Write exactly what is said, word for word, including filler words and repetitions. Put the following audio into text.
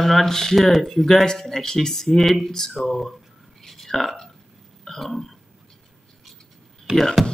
I'm not sure if you guys can actually see it. So yeah, um, yeah.